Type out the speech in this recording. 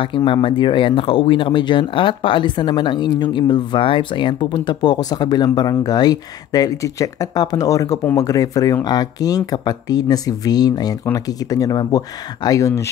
Aking mama dear. Ayan, nakauwi na kami dyan at paalis na naman ang inyong email vibes. Ayan, pupunta po ako sa kabilang barangay dahil i-check at papanoorin ko pong mag-refer yung aking kapatid na si Vin. Ayan, kung nakikita nyo naman po, ayun.